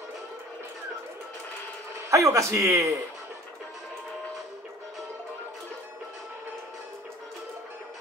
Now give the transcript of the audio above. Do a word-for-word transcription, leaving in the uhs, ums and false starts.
はい、おかしい。